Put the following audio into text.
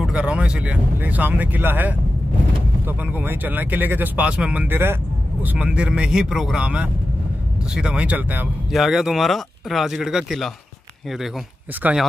Shoot कर रहा हूँ ना इसीलिए। लेकिन सामने किला है तो अपन को वहीं चलना है। किले के जस्ट पास में मंदिर है, उस मंदिर में ही प्रोग्राम है, तो सीधा वहीं चलते हैं। अब ये आ गया तुम्हारा राजगढ़ का किला, ये देखो इसका यहाँ।